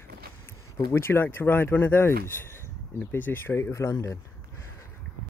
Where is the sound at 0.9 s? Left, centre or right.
Left.